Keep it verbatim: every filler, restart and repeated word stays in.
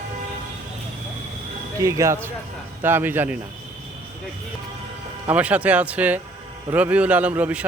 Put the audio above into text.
কি গাছ তা আমি জানি না। আমার সাথে আছে রবিউল আলম রবি।